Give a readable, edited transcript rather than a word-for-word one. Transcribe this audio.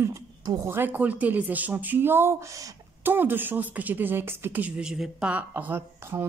Pour récolter les échantillons, tant de choses que j'ai déjà expliquées, je vais pas reprendre.